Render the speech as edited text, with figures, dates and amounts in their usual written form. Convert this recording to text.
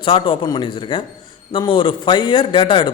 Chart open பண்ணி வச்சுருக்கேன். நம்ம ஒரு 5 இயர் டேட்டா எடுப்போம்.